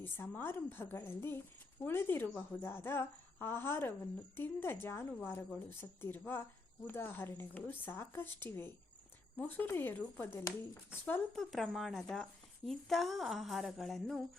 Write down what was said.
ಸಮಾರಂಭಗಳಲ್ಲಿ ಉಳಿದಿರಬಹುದಾದ ಆಹಾರವನ್ನು ತಿಂದ ಜಾನುವಾರುಗಳು ಸತ್ತಿರುವ ಉದಾಹರಣೆಗಳು ಸಾಕಷ್ಟಿವೆ. ಮುಸುರೆಯ ರೂಪದಲ್ಲಿ ಸ್ವಲ್ಪ ಪ್ರಮಾಣದ ಇಂತಹ ಆಹಾರಗಳನ್ನು.